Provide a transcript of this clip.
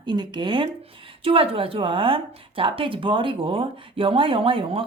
이 느낌. 좋아, 좋아, 좋아. 자, 앞페이지 버리고 영화, 영화, 영화.